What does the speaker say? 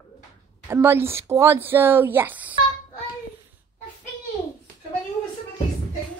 And Money Squad, so yes. Come on, you over some of these things.